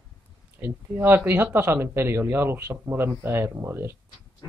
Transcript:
En tiedä, aika ihan tasainen peli oli alussa, molemmat vähän hermoili ja sitten.